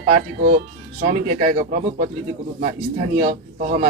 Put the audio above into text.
पार्टीको श्रमिक एकाइको प्रमुख प्रतिनिधिको रूपमा स्थानीय तहमा।